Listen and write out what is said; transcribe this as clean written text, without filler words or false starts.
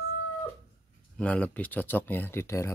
Nah, lebih cocok ya di daerah.